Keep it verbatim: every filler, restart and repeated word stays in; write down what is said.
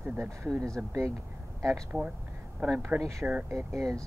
That food is a big export, but I'm pretty sure it is.